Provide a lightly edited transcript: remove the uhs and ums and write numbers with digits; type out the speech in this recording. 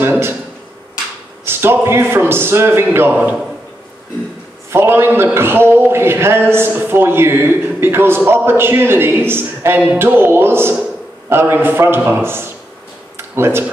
Stop you from serving God, following the call He has for you, because opportunities and doors are in front of us. Let's pray.